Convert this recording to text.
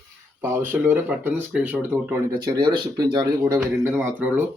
അപ്പോൾ ആവശ്യമുള്ളവർ പെട്ടെന്ന് സ്ക്രീൻഷോട്ട് എടുത്ത് വിട്ടോളിട്ട്. ചെറിയൊരു ഷിപ്പിംഗ് ചാർജ് കൂടെ വരുന്നുണ്ടെന്ന് മാത്രമേ ഉള്ളൂ.